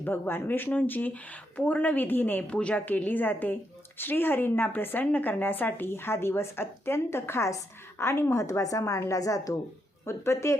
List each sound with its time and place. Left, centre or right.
0.0 s a woman's voice: left